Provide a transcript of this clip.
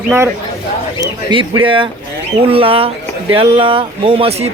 আপনার পিঁপড়ে, উল্লা, ডেল্লা, মৌমাছি।